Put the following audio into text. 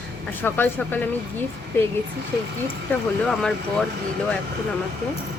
আর সকাল সকাল আমি গিফট পেয়ে গেছি। সেই গিফটটা হলো আমার বর দিল এখন আমাকে।